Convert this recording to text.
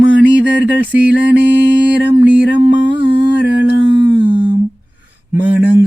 மனிதர்கள் சில நேரம் நிறம் மாறலாம், மனங்கள்.